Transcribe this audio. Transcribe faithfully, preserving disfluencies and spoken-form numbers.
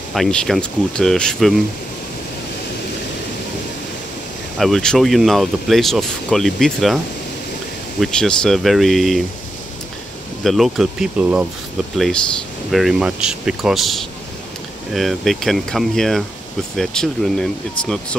Eigentlich ganz gut äh, schwimmen. I will show you now the place of Kolymbithra, which is a very the local people love the place very much because uh, they can come here with their children and it's not so.